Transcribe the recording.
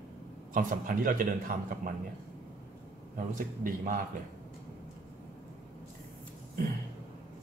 ความสัมพันธ์ที่เราจะเดินทางกับมันเนี่ย เรารู้สึกดีมากเลย